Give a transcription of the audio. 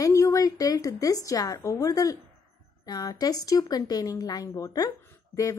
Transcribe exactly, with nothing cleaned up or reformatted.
When you will tilt this jar over the uh, test tube containing lime water, there